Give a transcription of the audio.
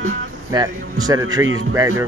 That set of trees back there.